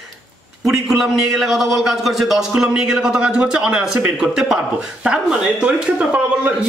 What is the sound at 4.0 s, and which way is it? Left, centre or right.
Speech, centre.